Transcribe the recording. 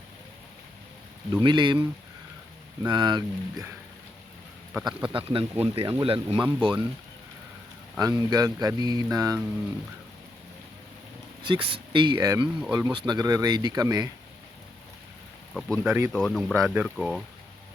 Dumilim, nag patak-patak ng konti ang ulan, umambon, hanggang kaninang 6 a.m. almost nagre-ready kami papunta rito nung brother ko.